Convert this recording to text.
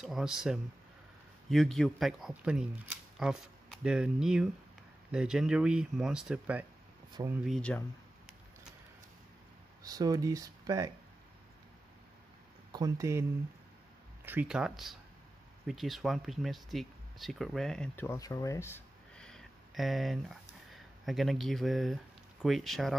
Awesome Yu-Gi-Oh pack opening of the new legendary monster pack from VJump. So this pack contain 3 cards, which is 1 prismatic secret rare and 2 ultra rares. And I'm gonna give a great shout out.